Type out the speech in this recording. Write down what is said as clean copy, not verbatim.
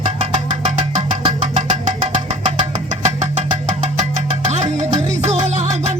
அடி திரிசூலம்.